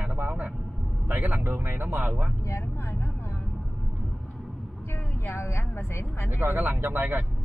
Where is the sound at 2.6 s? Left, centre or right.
Left.